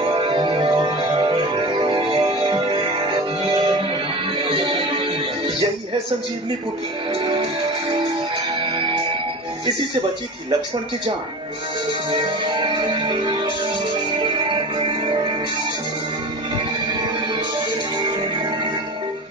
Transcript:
यही है संजीवनी बूटी, इसी से बची थी लक्ष्मण की जान।